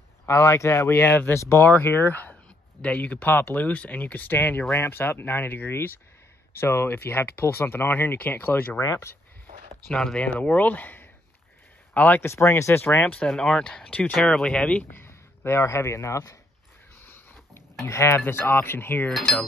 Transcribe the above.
I like that we have this bar here that you could pop loose and you could stand your ramps up 90 degrees. So if you have to pull something on here and you can't close your ramps, it's not at the end of the world. I like the spring assist ramps that aren't too terribly heavy. They are heavy enough. You have this option here to